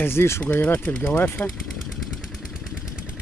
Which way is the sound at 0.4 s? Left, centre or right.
Left.